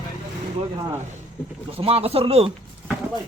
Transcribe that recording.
जसं मागं सरलो.